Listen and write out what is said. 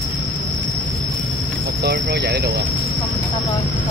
Thôi, rồi giải được rồi. Xong rồi.